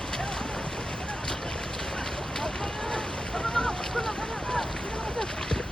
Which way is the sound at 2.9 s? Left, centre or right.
Centre.